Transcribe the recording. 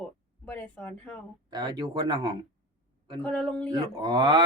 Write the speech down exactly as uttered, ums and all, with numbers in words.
บ่ได้สอนเรา แต่ว่าอยู่คนละห้องเพิ่น คนละโรงเรียน อ๋อ